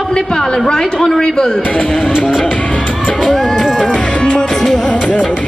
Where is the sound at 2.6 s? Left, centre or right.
Left.